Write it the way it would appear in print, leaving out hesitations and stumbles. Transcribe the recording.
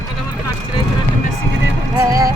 হ্যাঁ।